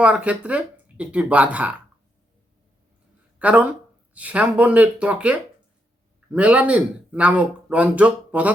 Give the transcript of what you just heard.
হওয়ার ক্ষেত্রে একটি বাধা, কারণ শ্যামবর্ণের ত্বকে মেলানিন নামক রঞ্জক পদার্থ।